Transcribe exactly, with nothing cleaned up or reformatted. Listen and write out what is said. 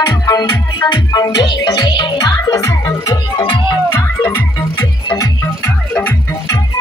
D J.